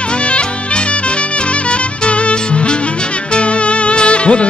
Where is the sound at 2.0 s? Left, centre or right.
Left.